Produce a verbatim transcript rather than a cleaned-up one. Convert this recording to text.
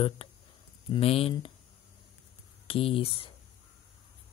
Dot main keys.